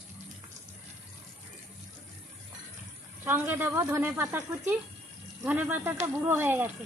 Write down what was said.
সঙ্গে দেবো ধনে পাতা কুচি। ধনে পাতাটা গুঁড়ো হয়ে গেছে।